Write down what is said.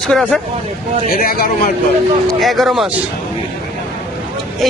করে আছে? এটা 11 মাস। 11 মাস। এই।